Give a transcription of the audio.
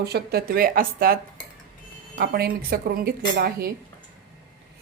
पोषक तत्वे असतात. आपण हे मिक्स करून घेतलेलं आहे.